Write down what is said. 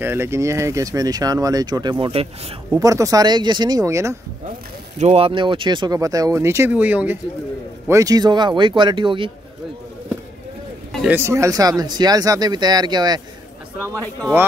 लेकिन ये है कि इसमें निशान वाले छोटे मोटे ऊपर तो सारे एक जैसे नहीं होंगे ना। जो आपने वो 600 का बताया वो नीचे भी वही होंगे, वही चीज़ होगा, वही क्वालिटी होगी। ये सियाल साहब ने भी तैयार किया हुआ है।